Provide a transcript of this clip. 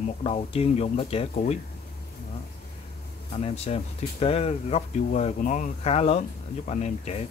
Một đầu chuyên dụng để chẻ củi. Đó. Anh em xem thiết kế góc chữ V của nó khá lớn, giúp anh em chẻ.